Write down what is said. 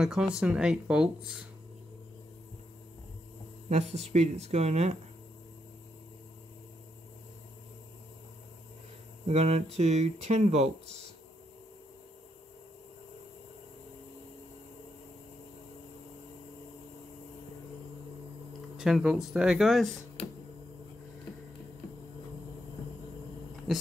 A constant 8 volts. That's the speed it's going at. We're going to 10 volts. 10 volts there, guys.